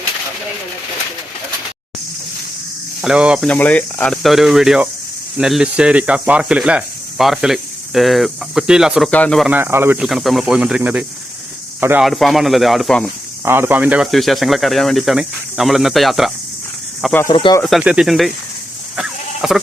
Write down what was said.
Hello, അപ്പം നമ്മൾ അടുത്ത ഒരു വീഡിയോ നെല്ലിശ്ശേരി പാർക്കിൽ അല്ലേ, പാർക്കിൽ കുറ്റിയിൽ അസുറുക്ക എന്ന് പറഞ്ഞ ആളെ വീട്ടിലേക്കാണ് ഇപ്പോൾ നമ്മൾ പോയിക്കൊണ്ടിരിക്കുന്നത്. അവിടെ ആട് ഫാമാണുള്ളത്. ആട് ഫാമിന്റെ കുറച്ച് വിശേഷങ്ങളൊക്കെ അറിയാൻ വേണ്ടിയിട്ടാണ് നമ്മൾ ഇന്നത്തെ യാത്ര. അപ്പോൾ അസുറുക്ക സ്ഥലത്ത് എത്തിയിട്ടുണ്ട്. അസുറുക്ക.